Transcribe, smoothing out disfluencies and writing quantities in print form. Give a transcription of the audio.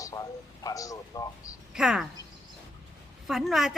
ฝันโลดเนาะ ค่ะ ฝันว่า